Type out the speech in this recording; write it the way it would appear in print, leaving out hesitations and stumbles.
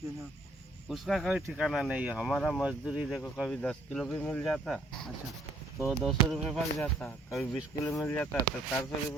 उसका कोई ठिकाना नहीं है। हमारा मजदूरी देखो, कभी 10 किलो भी मिल जाता। अच्छा। तो 200 रुपये भाग जाता, कभी 20 किलो मिल जाता तो 400 रुपये।